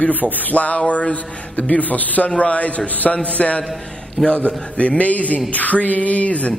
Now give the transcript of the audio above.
Beautiful flowers, the beautiful sunrise or sunset, the amazing trees.